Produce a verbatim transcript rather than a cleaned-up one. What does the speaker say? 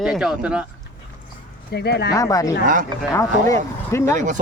ใจเจ้าตัวเนาะ อยากได้หลาย มาบาดนี้เอาตัวเลขพิมพ์ยัง